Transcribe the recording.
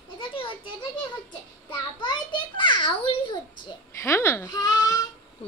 এটা কি হচ্ছে, এটা কি হচ্ছে? তারপরে দেখলো আউল হচ্ছে। হ্যাঁ। হ্যাঁ।